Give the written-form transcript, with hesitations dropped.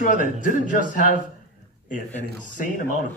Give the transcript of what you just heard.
That it didn't just have an insane amount of